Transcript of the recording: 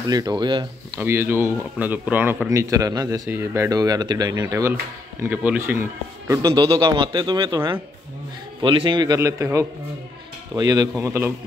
Complete हो गया है। अब ये जो अपना जो पुराना फर्नीचर है ना, जैसे ये बेड वगैरह थी, डाइनिंग टेबल, इनके पॉलिशिंग टुनटुन दो दो काम आते हैं तुम्हें तो हैं, पॉलिशिंग भी कर लेते हो। तो भाई ये देखो मतलब।